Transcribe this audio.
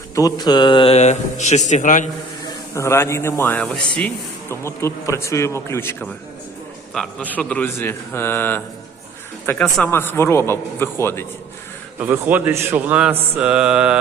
Тут шестигрань, грані немає в осі, тому тут працюємо ключиками. Так, ну що, друзі, така сама хвороба виходить. Виходить, що в нас.